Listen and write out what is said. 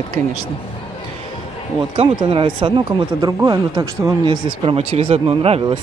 Конечно. Вот, кому-то нравится одно, кому-то другое. Но так, чтобы мне здесь прямо через одно нравилось.